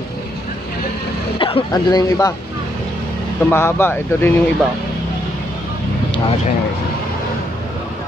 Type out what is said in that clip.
Andun na yung iba. Ito mahaba, ito din yung iba. Ah, siya guys.